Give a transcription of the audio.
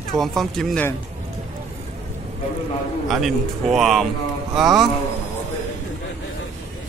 Thuam famkim nen an inthuam a.